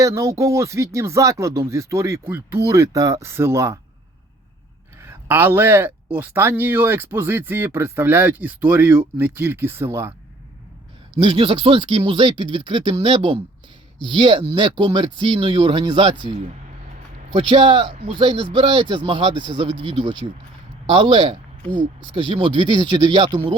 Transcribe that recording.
Науково-освітнім закладом з історії культури та села. Але останні його експозиції представляють історію не тільки села. Нижньосаксонський музей під відкритим небом є некомерційною організацією. Хоча музей не збирається змагатися за відвідувачів, але у, скажімо, 2009